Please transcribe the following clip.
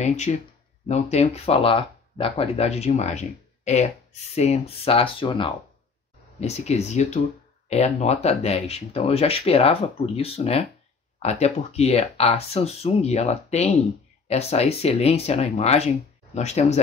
Não tenho o que falar da qualidade de imagem. É sensacional. Nesse quesito é nota 10. Então eu já esperava por isso, né? Até porque a Samsung ela tem essa excelência na imagem. Nós temos